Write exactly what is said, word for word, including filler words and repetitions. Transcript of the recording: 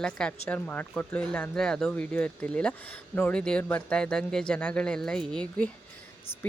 Capture ಮಾಡಿಕೊಟ್ಲು, ಇಲ್ಲಾಂದರೆ ಅದು video ಇರ್ತಿರ್ಲಿಲ್ಲ. ನೋಡಿ, ದೇವ್ರು ಬರ್ತಾ ಇದ್ದಂಗೆ ಜನಗಳೆಲ್ಲ ಹೇಗೆ ಸ್ಪೀ.